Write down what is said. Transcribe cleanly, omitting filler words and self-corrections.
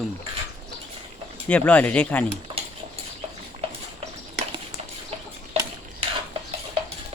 เรียบร้อยเลยเด้ค่ะนี่